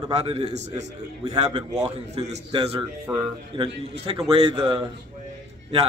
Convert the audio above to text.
About it is we have been walking through this desert for, you take away the, yeah,